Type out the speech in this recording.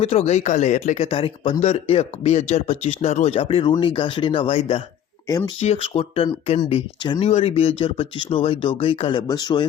મિત્રો, ગઈકાલે એટલે કે તારીખ 15/1/2025ના રોજ આપણી રૂની ગાંસડીના વાયદા MCX cotton candy જાન્યુઆરી 2025નો વાયદો ગઈકાલે 200.